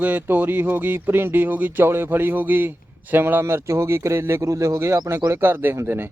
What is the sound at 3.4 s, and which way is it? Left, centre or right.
Speech, right.